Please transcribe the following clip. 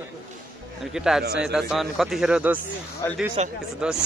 केटाहरू चाहिँ यता छन्। कतिखेर दोष? अहिले दिउँसो। के छ दोष?